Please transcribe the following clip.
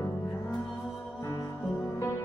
Now.